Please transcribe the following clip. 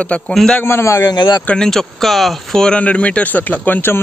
తక్కువ. ఇందాక మనం ఆగాం కదా, అక్కడి నుంచి ఒక్క 400 మీటర్స్ అట్లా కొంచెం.